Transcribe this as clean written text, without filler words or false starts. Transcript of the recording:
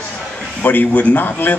But he would not live.